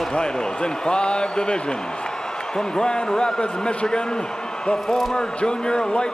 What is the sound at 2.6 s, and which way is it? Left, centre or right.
Speech, left.